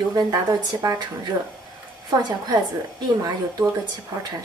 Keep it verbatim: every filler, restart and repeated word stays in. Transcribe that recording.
油温达到七八成热，放下筷子，立马有多个气泡产。